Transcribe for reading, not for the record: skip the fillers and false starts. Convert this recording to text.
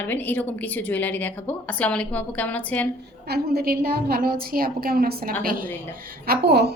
পারবেন এরকম কিছু জুয়েলারি দেখাবো। আসসালামু আলাইকুম আপু, কেমন আছেন? আলহামদুলিল্লাহ ভালো আছি। আপু কেমন আছেন আপনি? আলহামদুলিল্লাহ। আপু।